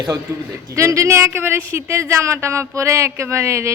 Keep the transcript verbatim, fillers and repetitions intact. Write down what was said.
টুনটুনি একেবারে শীতের জামা টামা পরে একেবারে।